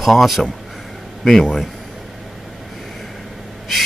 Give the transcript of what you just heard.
Possum. Anyway.